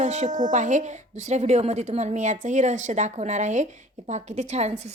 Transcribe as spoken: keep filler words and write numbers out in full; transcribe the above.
रहस्य खूप आहे. दुसऱ्या व्हिडिओमध्ये तुम्हाला मी याचंही रहस्य दाखवणार आहे. हे पहा किती छान.